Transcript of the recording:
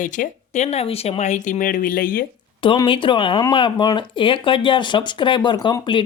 છે તેના વિશે માહિતી મેળવી લઈએ. તો મિત્રો, આમાં પણ 1000 સબસ્ક્રાઈબર કમ્પ્લીટ.